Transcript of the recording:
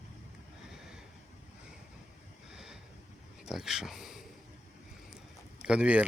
Так що конвейер.